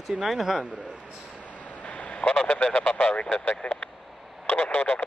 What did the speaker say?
900. Condor 7 Delta Papa, request taxi. Condor 7 Delta.